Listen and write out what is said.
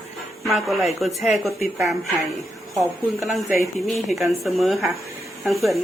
มากดไลค์กดแชร์กดติดตามให้ขอบคุณกำลังใจที่มีให้กันเสมอค่ะ ทั้งเพื่อน